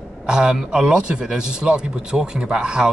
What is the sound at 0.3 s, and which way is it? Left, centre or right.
Speech, centre.